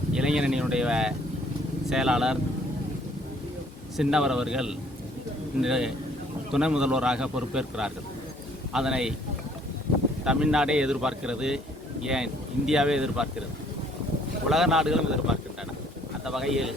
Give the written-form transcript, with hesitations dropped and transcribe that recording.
இளைஞரணியினுடைய செயலாளர் சின்னவர் அவர்கள் இன்று துணை முதல்வராக பொறுப்பேற்கிறார்கள். அதனை தமிழ்நாடே எதிர்பார்க்கிறது, ஏன் இந்தியாவே எதிர்பார்க்கிறது, உலக நாடுகளும் எதிர்பார்க்கின்றன. அந்த வகையில்.